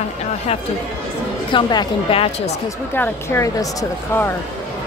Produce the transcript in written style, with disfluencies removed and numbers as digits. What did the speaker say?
I have to come back in batches because we got to carry this to the car.